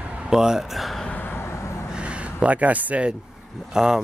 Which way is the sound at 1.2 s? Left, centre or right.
Left.